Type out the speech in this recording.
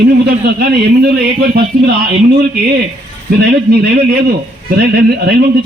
ఎమ్మిగనూరు ముద్దాడుతున్నారు. కానీ ఎమ్మిగనూరులో ఎటువంటి ఫస్ట్ మీరు ఎమ్మిగనూరుకి మీకు రైల్వే లేదు, రైల్వే.